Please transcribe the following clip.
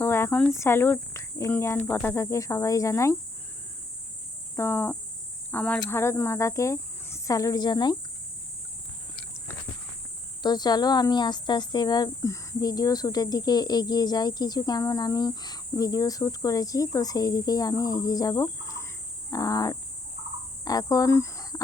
তো এখন salute Indian পতাকাকে সবাই জানাই। তো আমার ভারত মাতাকে স্যালুট জানাই। তো চলো আমি আস্তে আস্তে এবার ভিডিও শ্যুটের দিকে এগিয়ে যাই। কিছু কেমন আমি ভিডিও শ্যুট করেছি, তো সেই দিকেই আমি এগিয়ে যাব। আর এখন।